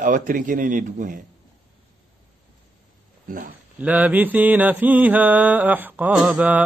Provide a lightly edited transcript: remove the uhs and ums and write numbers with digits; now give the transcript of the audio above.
Awa terinkene ni dugu he. Na. لابثين فيها أحقابا.